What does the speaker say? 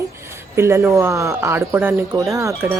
పిల్లలు ఆడుకోవడానికి కూడా అక్కడ.